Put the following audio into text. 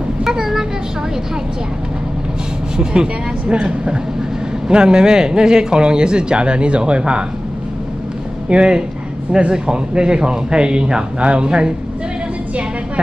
他的那个手也太假了吧。那妹妹，那些恐龙也是假的，你怎么会怕？因为那是那些恐龙配音哈。来，我们看。这边都是假的。